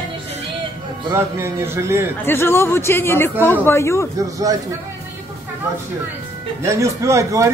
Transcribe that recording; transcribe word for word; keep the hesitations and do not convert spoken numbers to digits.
Брат меня не жалеет. Тяжело в учении, легко в бою. Держать вот вообще. Я не успеваю говорить.